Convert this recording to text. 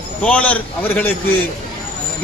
தோழர் அவர்களுக்கு.